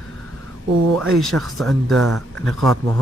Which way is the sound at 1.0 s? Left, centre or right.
Centre.